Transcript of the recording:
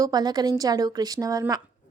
పలకరించాడు Krishnavarma.